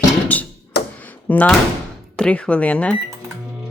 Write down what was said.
Піч на 3 хвилини.